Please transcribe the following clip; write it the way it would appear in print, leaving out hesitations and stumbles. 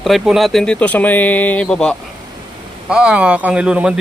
Try po natin dito sa may baba. Ah, kangilo naman.